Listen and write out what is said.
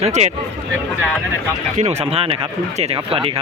น้องเจด พี่หนุ่มสัมภาษณ์นะครับเจดครับสวัสดีครับ.